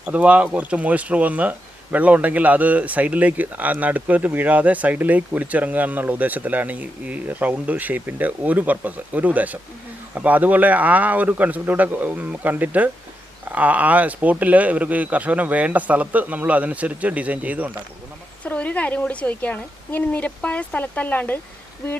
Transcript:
അഥവാ കുറച്ച് മോയ്സ്ചർ വന്ന് വെള്ളം ഉണ്ടെങ്കിൽ അത് സൈഡിലേക്ക്, നടുക്കോട്ട് വീഴാതെ സൈഡിലേക്ക് ഒലിച്ചിറങ്ങുക എന്നുള്ള ഉദ്ദേശത്തിലാണ് ഈ റൗണ്ട് ഷേപ്പിന്റെ ഒരു പർപ്പസ്, ഒരു ഉദ്ദേശം. അപ്പോൾ അതുപോലെ ആ ഒരു കൺസെപ്റ്റ് കൂടെ കണ്ടിട്ട് ആ സ്പോട്ടിൽ ഇവർക്ക് കർഷകന് വേണ്ട സ്ഥലത്ത് നമ്മൾ അതനുസരിച്ച് ഡിസൈൻ ചെയ്ത് ഉണ്ടാക്കും. സർ, ഒരു കാര്യം കൂടി ചോദിക്കുകയാണ്. ഇങ്ങനെ നിരപ്പായ സ്ഥലത്തല്ലാണ്ട് വീട്